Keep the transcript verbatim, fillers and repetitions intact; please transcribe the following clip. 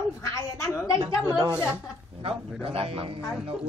Không phải đang đang trong mưa. Không, Đang mỏng.